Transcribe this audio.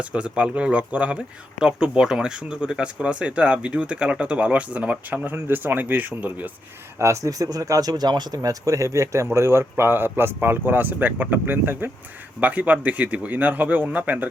করা আছে, পালগুলো লক করা হবে top to bottom, অনেক সুন্দর করে কাজ করা আছে। এটা ভিডিওতে কালারটা তো ভালো আসতেছে না, বাট সামনাসামনি ড্রেসটা অনেক বেশি সুন্দর ভিউয়ার্স। স্লিভসের পোর্শনে কাজ হবে জামার সাথে ম্যাচ করে, হেভি একটা embroidery work plus pearl করা আছে। ব্যাক পার্টটা প্লেন থাকবে, বাকি পার্ট দেখিয়ে দিব। ইনার হবে ওড়না, প্যান্টের।